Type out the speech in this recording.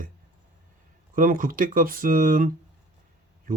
그러면 극대값은.